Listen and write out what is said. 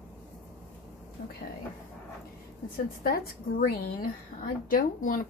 Okay, and since that's green, I don't want to